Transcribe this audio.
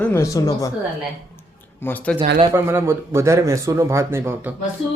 મૈસૂરનો ભાત. मस्त झालाय. મસ્ત झालाय, पण मला વધારે મૈસૂરનો ભાત નહીં ભાવતો. મસૂર.